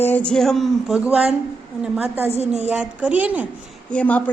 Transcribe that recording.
જેમ ભગવાન અને માતાજીને યાદ કરીએ ને એમ આપણે.